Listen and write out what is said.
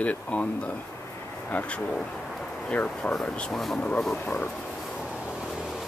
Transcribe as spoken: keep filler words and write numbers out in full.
Get it on the actual air part. I just want it on the rubber part.